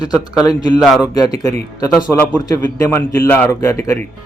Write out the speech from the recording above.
तत्कालीन जिल्हा आरोग्य अधिकारी तथा सोलापूरचे विद्यमान जिल्हा आरोग्य अधिकारी.